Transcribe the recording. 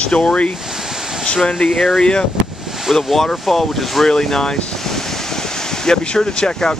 Story Serenity area with a waterfall, which is really nice. Yeah, be sure to check out